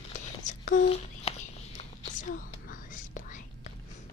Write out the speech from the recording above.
It's going in. It's almost like.